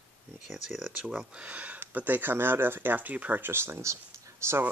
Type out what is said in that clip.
You can't see that too well. But they come out after you purchase things. So